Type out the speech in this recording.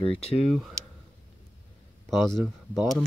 Battery 2, positive bottom.